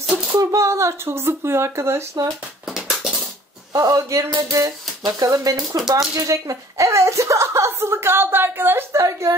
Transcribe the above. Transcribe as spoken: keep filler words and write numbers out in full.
Zıp kurbağalar çok zıplıyor arkadaşlar. Aa, girmedi. Bakalım benim kurbağam girecek mi? Evet. Asılı kaldı arkadaşlar.